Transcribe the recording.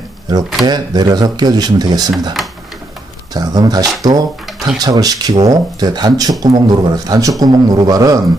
이렇게 내려서 끼워주시면 되겠습니다. 자, 그러면 다시 또 탈착을 시키고, 이제 단축구멍 노루발. 단축구멍 노루발은